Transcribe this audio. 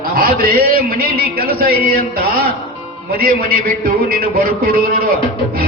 ಆದ್ರೆ ಮನೆಯಲ್ಲಿ ಕೆಲಸ ಇದೆ ಅಂತ ಮದುವೆ ಮನೆ ಬಿಟ್ಟು ನೀನು ಬರ್ಕೊಡುದು ನೋಡು.